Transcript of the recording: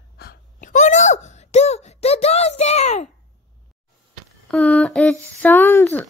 Oh no! The doll's there! It sounds